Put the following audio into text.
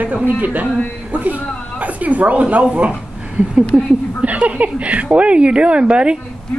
Back up when he get down. Look at why is he rolling over? What are you doing, buddy?